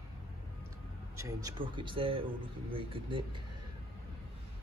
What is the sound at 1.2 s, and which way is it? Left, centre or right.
A man's voice, centre.